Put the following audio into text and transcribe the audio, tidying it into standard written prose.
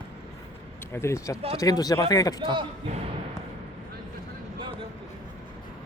애들이 진짜 자책행도 진짜 빡세게 하니까 좋다.